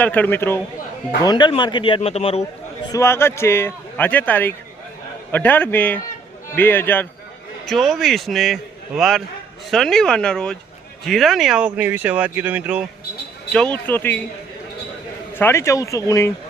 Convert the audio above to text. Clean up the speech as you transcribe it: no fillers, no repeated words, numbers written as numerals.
ખેડૂત મિત્રો, ગોંડલ માર્કેટ યાર્ડમાં તમારું સ્વાગત છે. આજે તારીખ 18 મે 2024ને વાર શનિવારના રોજ જીરાની આવકની વિશે વાત કરીએ તો મિત્રો, 1400થી 1450 ગુણી.